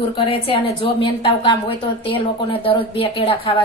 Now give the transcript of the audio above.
દૂર કરે છે અને જો મેનતાવ કામ હોય તો તે લોકોને દરરોજ 2 કેળા ખાવા.